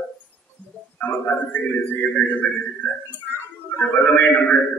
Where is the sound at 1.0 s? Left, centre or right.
Left.